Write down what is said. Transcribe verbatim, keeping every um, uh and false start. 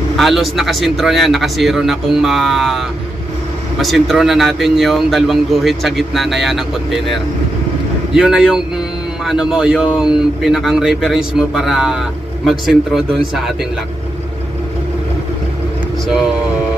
Halos nakasentro niya, nakasiro na kung ma masintro na natin yung dalawang guhit sa gitna na yan ng container. Yun na yung ano mo, yung pinakang reference mo para magsentro doon sa ating lock. So